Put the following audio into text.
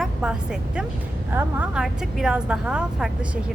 Bahsettim. Ama artık biraz daha farklı şehir.